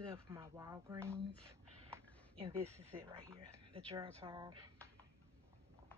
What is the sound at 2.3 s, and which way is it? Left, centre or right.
Speech, centre.